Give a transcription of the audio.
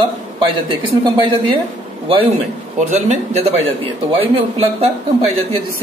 पाई जाती है। किसमें कम पाई जाती है? वायु में, और जल में ज्यादा पाई जाती है। तो वायु में उत्प्लावकता कम पाई जाती है, जिससे।